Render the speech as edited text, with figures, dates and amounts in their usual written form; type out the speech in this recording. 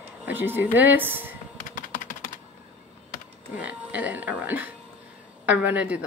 I just do this, and then I run. I run and do the